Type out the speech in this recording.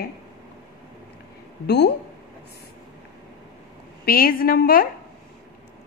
Do page number.